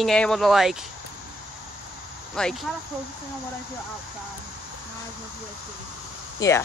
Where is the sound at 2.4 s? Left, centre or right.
Centre.